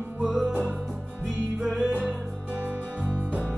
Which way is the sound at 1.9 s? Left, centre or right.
Centre.